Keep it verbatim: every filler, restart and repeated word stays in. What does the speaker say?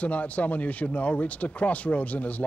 Tonight, someone you should know reached a crossroads in his life.